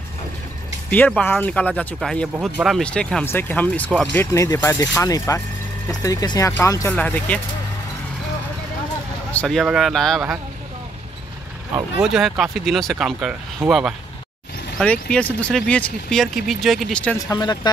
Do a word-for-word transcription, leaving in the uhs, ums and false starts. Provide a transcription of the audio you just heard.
पियर बाहर निकाला जा चुका है। ये बहुत बड़ा मिस्टेक है हमसे कि हम इसको अपडेट नहीं दे पाए, दिखा नहीं पाए। इस तरीके से यहाँ काम चल रहा है। देखिए सरिया वगैरह लाया हुआ है और वो जो है काफ़ी दिनों से काम कर हुआ हुआ है। और एक पियर से दूसरे बीच पियर के बीच जो है कि डिस्टेंस हमें लगता है।